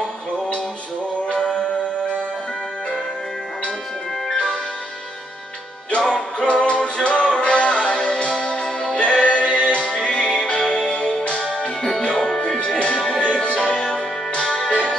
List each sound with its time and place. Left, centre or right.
1.2 s music: left
5.9 s music: left
12.5 s music: left